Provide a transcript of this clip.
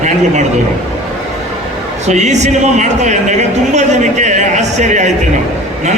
Handle ಮಾಡಿದವರು. So ಈ cinema ಮಾಡ್ತಾರೆ ಅಂದಾಗ ತುಂಬ ಜನಕ್ಕೆ ಆಶ್ಚರ್ಯ ಆಯ್ತೇನೋ. ನನಗೆ.